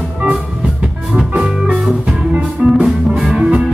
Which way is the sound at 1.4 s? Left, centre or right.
Right.